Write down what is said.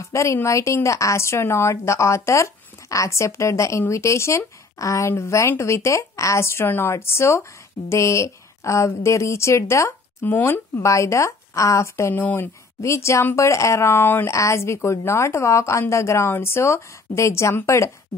After inviting the astronaut, the author accepted the invitation and went with the astronaut. So they reached the moon by the afternoon. We jumped around as we could not walk on the ground. So they jumped.